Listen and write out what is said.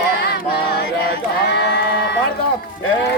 మారగా. పాడదాం.